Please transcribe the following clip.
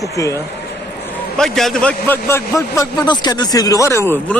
Kokuyor ya. Bak geldi, bak bak bak bak bak bak nasıl kendini sevdiriyor var ya bu. Bunu.